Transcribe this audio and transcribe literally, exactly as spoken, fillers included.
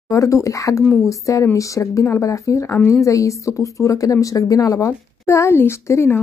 برضو الحجم والسعر مش راكبين على بعض، عارفين عاملين زي الصوت والصورة كده، مش راكبين على بعض. بقى اللي يشتري.